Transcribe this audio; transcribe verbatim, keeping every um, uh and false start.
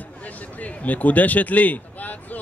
מקודשת לי.